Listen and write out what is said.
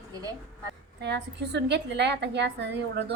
घेतलेले आहे. तर हे असं खिसून घेतलेलं आहे. आता हे असं एवढं.